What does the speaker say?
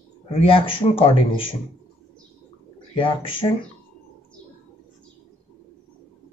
Reaction coordination. Reaction.